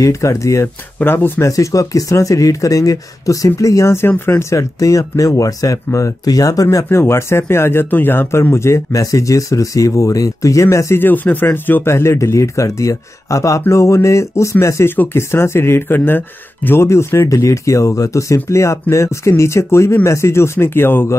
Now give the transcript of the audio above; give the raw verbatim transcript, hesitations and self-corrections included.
कर दिया है और आप उस मैसेज को आप किस तरह से रीड करेंगे, तो सिंपली यहाँ से हम फ्रेंड्स चलते हैं अपने व्हाट्सएप में। तो यहाँ पर मैं अपने व्हाट्सएप में आ जाता हूँ। यहाँ पर मुझे मैसेजेस रिसीव हो रहे हैं। तो ये मैसेज है उसने फ्रेंड्स जो पहले डिलीट कर दिया। अब आप लोगों ने उस मैसेज को किस तरह से रीड करना है जो भी उसने डिलीट किया होगा। तो सिंपली आपने उसके नीचे कोई भी मैसेज जो उसने किया होगा।